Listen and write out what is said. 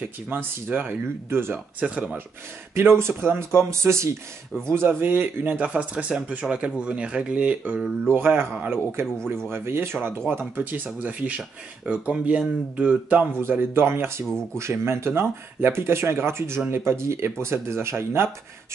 Effectivement 6 heures et lu 2 heures. C'est très dommage. Pillow se présente comme ceci. Vous avez une interface très simple sur laquelle vous venez régler l'horaire auquel vous voulez vous réveiller. Sur la droite en petit, ça vous affiche combien de temps vous allez dormir si vous vous couchez maintenant. L'application est gratuite, je ne l'ai pas dit, et possède des achats in-app.